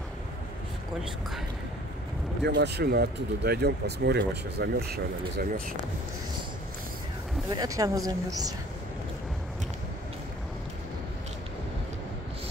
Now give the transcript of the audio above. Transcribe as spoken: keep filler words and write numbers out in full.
Скользко. Где машина, оттуда дойдем, посмотрим, вообще замерзшая она, не замерзшая. Вряд ли она замерзшая.